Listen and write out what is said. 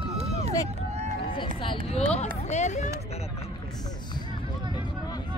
¿Se salió? ¿En serio? Estar atento.